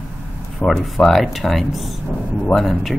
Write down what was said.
45 times 100.